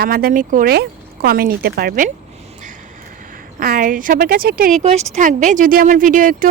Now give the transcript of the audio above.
দামাদামি করে কমে নিতে পারবেন। আর সবার কাছে একটা রিকোয়েস্ট থাকবে, যদি আমার ভিডিও একটু